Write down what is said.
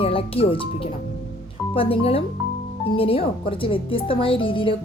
ഇളക്കി യോജിപ്പിക്കണം. അപ്പോൾ നിങ്ങളും ഇങ്ങനെയോ കുറച്ച് വ്യത്യസ്തമായ രീതിയിലോ.